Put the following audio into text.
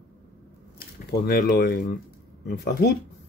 Ponerlo en fastboot.